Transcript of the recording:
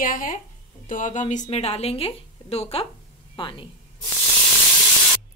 है तो अब हम इसमें डालेंगे 2 कप पानी।